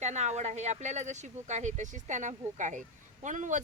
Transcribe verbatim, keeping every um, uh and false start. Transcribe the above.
त्यांना आवड आहे. आपल्याला जशी भूक आहे तशीच त्यांना भूक आहे. म्हणून.